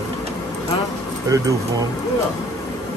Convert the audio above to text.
Huh? It'll do for him. Yeah.